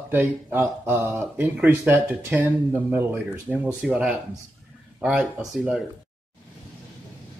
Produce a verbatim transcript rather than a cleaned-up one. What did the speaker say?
Update, uh, uh, increase that to ten milliliters. Then we'll see what happens. All right, I'll see you later.